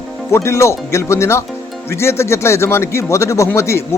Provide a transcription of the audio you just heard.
పోటీల్లో గెలుపొందిన విజేత జట్ల యజమానికి మొదటి బహుమతి.